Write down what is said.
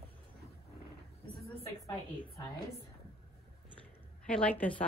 This is a 6 by 8 size. I like this.